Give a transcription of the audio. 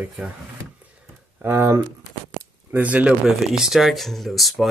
There's a little bit of an Easter egg, a little spider.